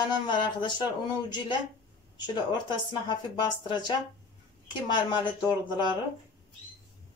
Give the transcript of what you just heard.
Anam var arkadaşlar. Onu ucuyla şöyle ortasına hafif bastıracağım ki marmelat doğruları.